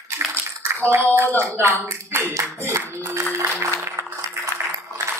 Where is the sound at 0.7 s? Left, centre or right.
Right.